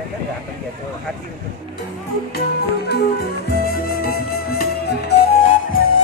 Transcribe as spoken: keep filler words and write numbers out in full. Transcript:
Mereka nggak akan jatuh hati untuk.